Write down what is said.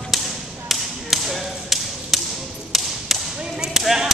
Set.